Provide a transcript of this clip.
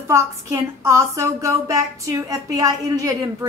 Fox can also go back to FBI energy. I didn't bring